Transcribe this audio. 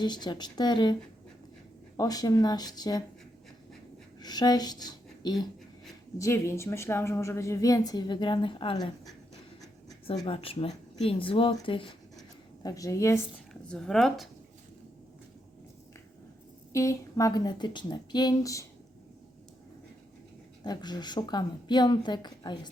24, 18, 6 i 9. Myślałam, że może będzie więcej wygranych, ale zobaczmy. 5 zł. Także jest zwrot. I magnetyczne 5. Także szukamy piątek, a jest.